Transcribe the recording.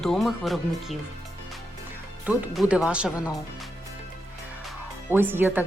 Відомих виробників. Тут буде ваше вино. Ось є.